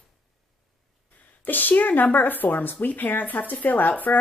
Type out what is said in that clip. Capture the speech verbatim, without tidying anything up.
The sheer number of forms we parents have to fill out for